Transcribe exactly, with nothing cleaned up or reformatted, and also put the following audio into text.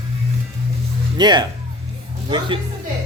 Ні. Вихід...